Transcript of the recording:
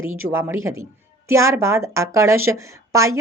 જોવા મળી હતી. ત્યારબાદ આ કળશ પાય.